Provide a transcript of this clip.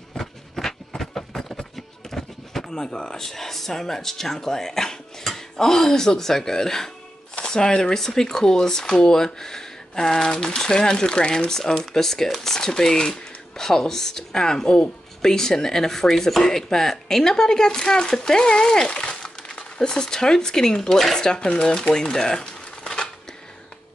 Oh my gosh, so much chocolate. Oh, this looks so good. So the recipe calls for 200 grams of biscuits to be pulsed or beaten in a freezer bag, but ain't nobody got time for that. This is totes getting blitzed up in the blender.